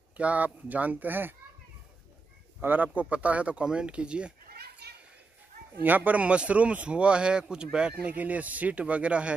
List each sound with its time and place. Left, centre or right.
0.2 s speech: centre
2.6 s speech: right
5.8 s speech: right